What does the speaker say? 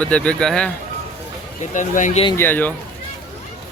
બધા ભેગા હે. કેતનભાઈ ક્યાં ગયા છો?